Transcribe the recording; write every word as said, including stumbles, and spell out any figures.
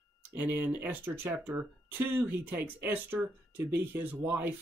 And in Esther chapter two, he takes Esther to be his wife.